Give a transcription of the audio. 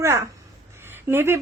Navy.